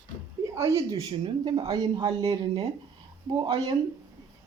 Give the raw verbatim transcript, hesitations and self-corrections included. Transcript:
Bir ayı düşünün, değil mi? Ayın hallerini. Bu ayın